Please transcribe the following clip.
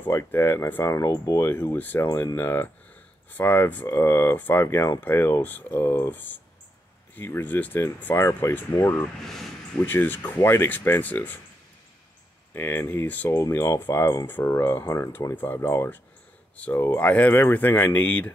Like that, and I found an old boy who was selling 5-gallon pails of heat resistant fireplace mortar, which is quite expensive, and he sold me all five of them for $125. So I have everything I need.